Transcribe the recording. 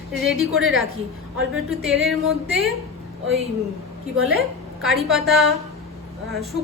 Ready করে রাখি। অল্প একটু তেলের মধ্যে ওই কি বলে কারি পাতা,